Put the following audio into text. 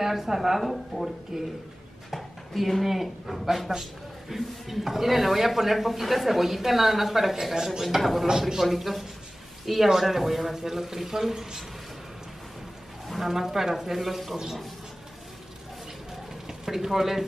Quedar salado porque tiene bastante. Miren, le voy a poner poquita cebollita nada más para que agarre buen sabor los frijolitos. Y ahora le voy a vaciar los frijoles. Nada más para hacerlos como frijoles.